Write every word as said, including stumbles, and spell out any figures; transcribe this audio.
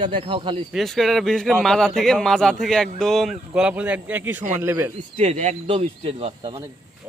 দেখাও খালি। বিশেষ করে এটা বিশেষ করে মাজা থেকে মাজা থেকে একদম গলা পর্যন্ত এক- একই সমান লেভেল। স্টেজ, একদম স্টেজ বাচ্চা মানে।